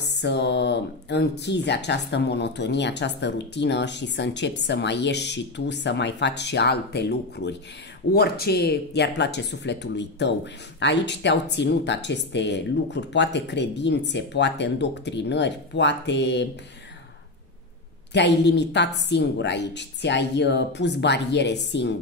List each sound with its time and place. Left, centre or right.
0.2 s speech: left
18.1 s speech: left